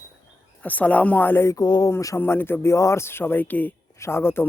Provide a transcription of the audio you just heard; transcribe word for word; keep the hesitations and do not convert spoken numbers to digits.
আসসালামু আলাইকুম সম্মানিত ভিউয়ার্স, সবাইকে স্বাগতম।